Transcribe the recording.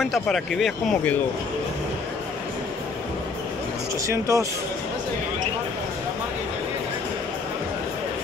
Cuenta para que veas cómo quedó. 800.